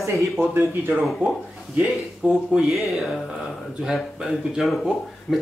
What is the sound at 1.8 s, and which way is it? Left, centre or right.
Speech, right.